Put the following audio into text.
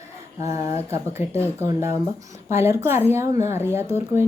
കഫക്കെട്ട് ഒക്കെ ഉണ്ടാകുമ്പോൾ പലർക്കും അറിയാവുന്ന, അറിയാത്തവർക്ക് വേണ്ടി.